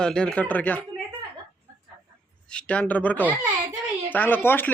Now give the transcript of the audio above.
नेल cutter घ्या. Standard बरं का हो. चांगलं कॉस्टली.